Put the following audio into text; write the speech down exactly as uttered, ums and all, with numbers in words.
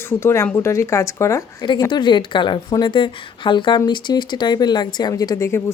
সুতোর এমব্রয়ডারি কাজ করা। এটা কিন্তু রেড কালার, ফোনেতে হালকা মিষ্টি মিষ্টি টাইপের লাগছে, আমি যেটা দেখে।